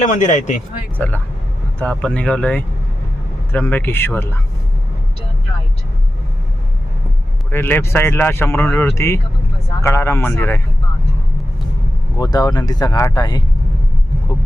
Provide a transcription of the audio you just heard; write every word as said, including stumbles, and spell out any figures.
मंदिर आहे ते. चला, आता आपण निघालोय त्र्यंबकेश्वरला. Turn right. पुढे लेफ्ट साईडला शंभर वरती काळाराम मंदिर आहे. गोदावरी नदीचा घाट आहे खूप.